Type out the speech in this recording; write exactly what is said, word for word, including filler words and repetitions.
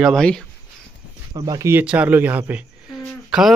भाई, और बाकी ये चार लोग यहाँ पे खाना।